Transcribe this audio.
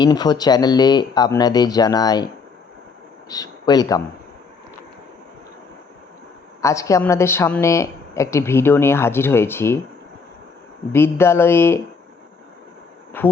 Info চ্যানেলে আপনাদের জানাই welcome. আজকে আপনাদের সামনে একটি ভিডিও নিয়ে হাজির হয়েছি। বিদ্যালয়ে।